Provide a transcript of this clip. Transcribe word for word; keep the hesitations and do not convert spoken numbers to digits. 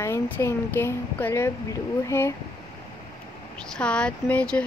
से इनके colour blue है, साथ में जो।